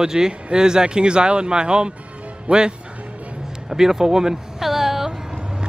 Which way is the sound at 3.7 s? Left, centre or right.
Centre.